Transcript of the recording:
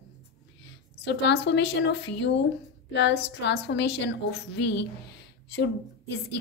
So transformation of U plus transformation of V is